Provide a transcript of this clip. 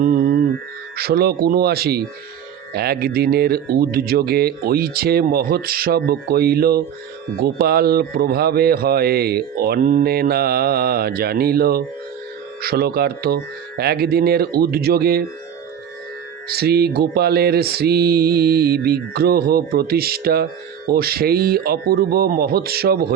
শ্লোক 79। একদিনের উদ্যোগে ঐছে মহোৎসব কইল, গোপাল প্রভাবে হয় অন্যে না জানিল। শ্লোকার্থ, একদিনের উদ্যোগে শ্রী গোপালের শ্রী বিগ্রহ প্রতিষ্ঠা ও সেই অপূর্ব মহোৎসব।